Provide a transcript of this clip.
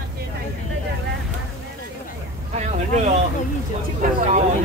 太阳很热哦。